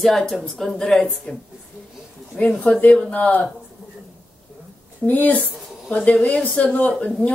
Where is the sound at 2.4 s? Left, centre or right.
Centre.